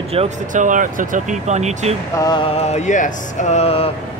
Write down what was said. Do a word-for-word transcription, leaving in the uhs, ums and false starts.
Jokes to tell our to tell people on YouTube? Uh, yes. Uh.